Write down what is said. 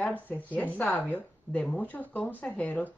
Si es sabio, de muchos consejeros.